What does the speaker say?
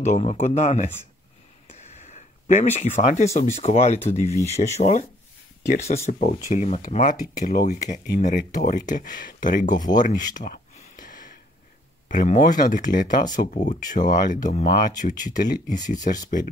Podobno kot danes. Plemiški fantje so obiskovali tudi višje šole, kjer so se pa učili matematike, logike in retorike, torej govorništva. Premožna dekleta so poučevali domači učitelji, in sicer spet.